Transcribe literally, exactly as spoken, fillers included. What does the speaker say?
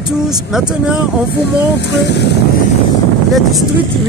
Tous, maintenant on vous montre le district.